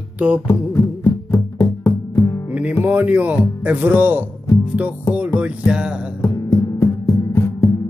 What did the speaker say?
Τόπου. Μνημόνιο, ευρώ, φτωχολογιά.